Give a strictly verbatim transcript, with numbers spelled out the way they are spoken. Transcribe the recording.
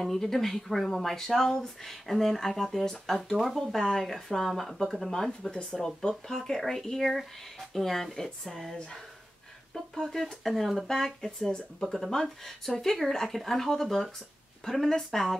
I needed to make room on my shelves, and then I got this adorable bag from Book of the Month with this little book pocket right here, and it says book pocket, and then on the back it says Book of the Month. So I figured I could unhaul the books, put them in this bag.